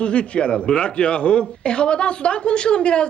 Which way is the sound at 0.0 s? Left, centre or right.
Left.